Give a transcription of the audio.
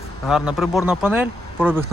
Гарна приборна панель, пробіг.